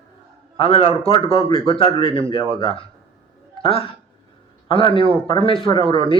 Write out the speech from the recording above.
ಆಮೇಲೆ ಅವ್ರು ಕೋರ್ಟ್ಗೆ ಹೋಗಲಿ, ಗೊತ್ತಾಗಲಿ ನಿಮಗೆ ಅವಾಗ. ಹಾಂ, ಅಲ್ಲ, ನೀವು ಪರಮೇಶ್ವರ್ ಅವರು.